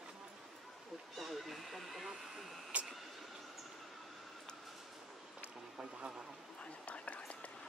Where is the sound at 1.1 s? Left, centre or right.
Centre.